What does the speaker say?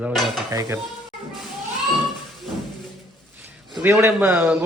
जाऊ दे आता, काय कर तुम्ही एवढे.